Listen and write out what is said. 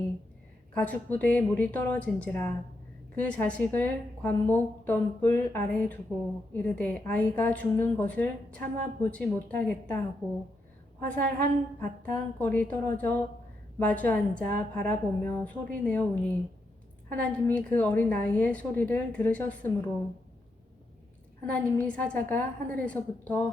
가죽 부대에 물이 떨어진지라. 그 자식을 관목 덤불 아래에 두고 이르되 아이가 죽는 것을 차마 보지 못하겠다 하고 화살 한 바탕거리 떨어져 마주 앉아 바라보며 소리내어 우니 하나님이 그 어린 아이의 소리를 들으셨으므로 하나님이 사자가 하늘에서부터.